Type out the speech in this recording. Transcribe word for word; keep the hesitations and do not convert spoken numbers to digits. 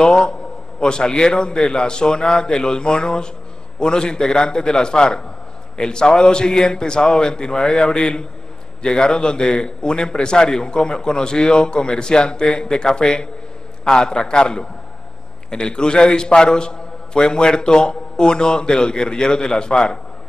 O salieron de la zona de Los Monos unos integrantes de las FARC. El sábado siguiente, sábado veintinueve de abril, llegaron donde un empresario, un conocido comerciante de café, a atracarlo. En el cruce de disparos fue muerto uno de los guerrilleros de las FARC.